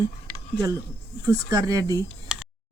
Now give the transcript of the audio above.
জল ফুচকা রেডি।